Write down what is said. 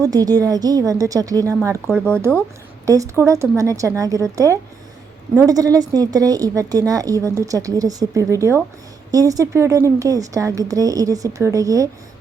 ದಿಢೀರಾಗಿ ಈ ಒಂದು ಚಕ್ಲಿನ ಮಾಡ್ಕೊಳ್ಬೋದು. ಟೇಸ್ಟ್ ಕೂಡ ತುಂಬಾ ಚೆನ್ನಾಗಿರುತ್ತೆ. ನೋಡಿದ್ರಲ್ಲ ಸ್ನೇಹಿತರೆ, ಇವತ್ತಿನ ಈ ಒಂದು ಚಕ್ಲಿ ರೆಸಿಪಿ ವಿಡಿಯೋ. ಈ ರೆಸಿಪಿ ವಿಡಿಯೋ ನಿಮಗೆ ಇಷ್ಟ ಆಗಿದ್ದರೆ ಈ ರೆಸಿಪಿ ವಿಡಿಯೋಗೆ